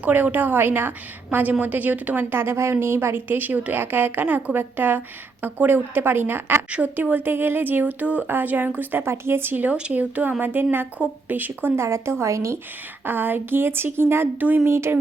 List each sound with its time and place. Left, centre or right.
0.0 s a woman's voice: right
6.7 s a woman's voice: right
11.8 s a woman's voice: right
13.1 s a woman's voice: right
14.7 s a woman's voice: right